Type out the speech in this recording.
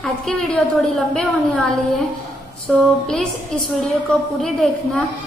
आज की वीडियो थोड़ी लंबी होने वाली है, सो प्लीज़ इस वीडियो को पूरी देखना।